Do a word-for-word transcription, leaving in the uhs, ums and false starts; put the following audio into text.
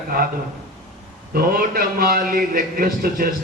కాదు. తోటమాలి రిక్వెస్ట్ చేస్తూ.